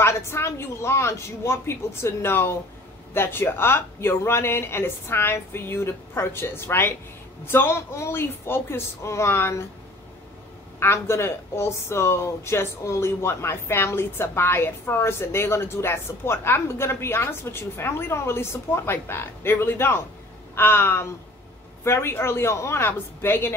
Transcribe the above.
By the time you launch, you want people to know that you're up, you're running, and it's time for you to purchase, right? Don't only focus on, I'm going to also just only want my family to buy it first and they're going to do that support. I'm going to be honest with you, family don't really support like that. They really don't. Very early on, I was begging